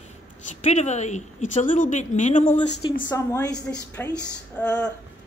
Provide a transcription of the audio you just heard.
It's a little bit minimalist in some ways, this piece.